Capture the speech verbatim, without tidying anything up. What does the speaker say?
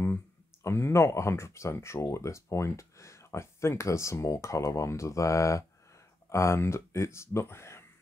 I'm not a hundred percent sure at this point. I think there's some more colour under there, and it's not...